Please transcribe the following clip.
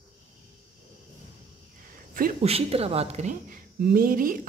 फिर उसी तरह बात करें, मेरी।